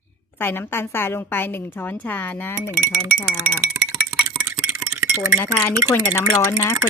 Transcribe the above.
ใส่น้ำตาลทรายลงไป1ช้อนชานะ1ช้อนชา คนนะคะอันนี้คนกับน้ำร้อนนะคน